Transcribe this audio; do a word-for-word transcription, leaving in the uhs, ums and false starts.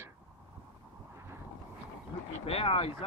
Looky bear.